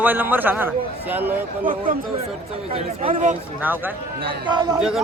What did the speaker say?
Mobile number सांगा ना. 9689644485. नाव काय? जगन.